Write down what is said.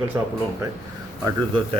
షాపులో ఉంటాయి, వాటితో.